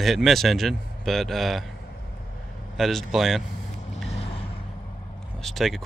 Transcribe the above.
Hit and miss engine, but that is the plan. Let's take a